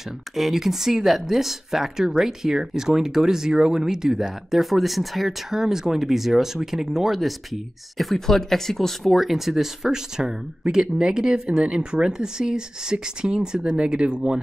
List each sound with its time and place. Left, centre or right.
0.4 s speech: centre; by 14.4 s right